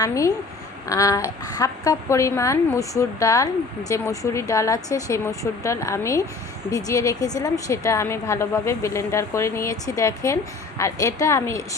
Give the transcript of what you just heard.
আমি half cup পরিমাণ মুসুর ডাল, যে মুসুরি ডাল আছে সেই মুসুর ডাল আমি ভিজিয়ে রেখেছিলাম, সেটা আমি ভালোভাবে ব্লেন্ডার করে নিয়েছি দেখেন। আর এটা আমি